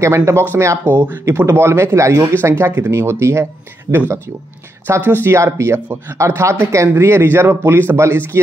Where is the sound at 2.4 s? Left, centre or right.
Right.